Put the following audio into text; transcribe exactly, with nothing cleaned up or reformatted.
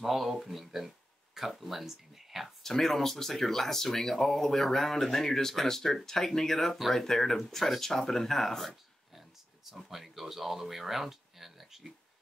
Small opening, then cut the lens in half. To me, it almost looks like you're lassoing all the way around, and then you're just gonna start tightening it up Yeah. right there to try to chop it in half. Correct. And at some point it goes all the way around and actually